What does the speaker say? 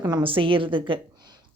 நம்ம செய்கிறதுக்கு.